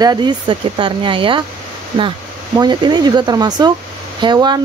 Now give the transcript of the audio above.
Di sekitarnya ya. Nah, monyet ini juga termasuk hewan.